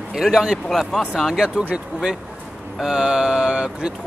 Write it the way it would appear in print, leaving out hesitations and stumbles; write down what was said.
Et le dernier pour la fin, c'est un gâteau que j'ai trouvé.